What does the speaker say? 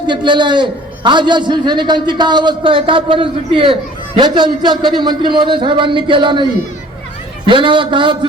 घेतलेले आहे. आज या शिवसैनिकांची काय अवस्था आहे, काय परिस्थिती आहे, याचा विचार कधी मंत्री महोदय साहेबांनी केला नाही. येणाऱ्या काळात.